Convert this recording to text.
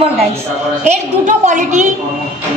Rice. এর দুটো quality.